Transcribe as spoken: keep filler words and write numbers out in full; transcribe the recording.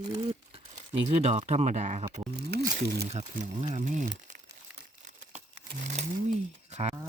นี่คือดอกธรรมดาครับผมจุ่มครับพี่น้องงามแห้ง อุ้ยขา